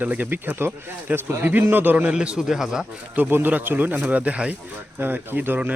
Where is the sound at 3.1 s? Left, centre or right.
Right.